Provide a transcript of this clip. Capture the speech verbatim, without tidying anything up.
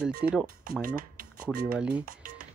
Del tiro, bueno, Koulibaly.